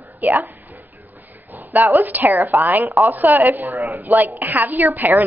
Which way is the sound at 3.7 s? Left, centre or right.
Right.